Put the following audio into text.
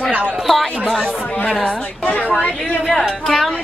Party bus, but